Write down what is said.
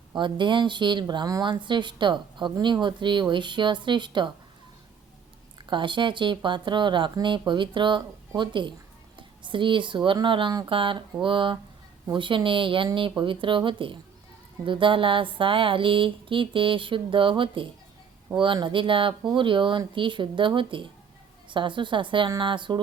अध्ययनशील ब्राह्मण श्रेष्ठ. अग्निहोत्री वैश्य श्रेष्ठ. कांस्याचे पात्र राखणे पवित्र होते. स्त्री सुवर्णालंकार व भूषणे यांनी पवित्र होते. दुधाला साय आली की ते शुद्ध होते व नदीला पूर येऊन ती शुद्ध होते. सासूसासऱ्यांना सोडून.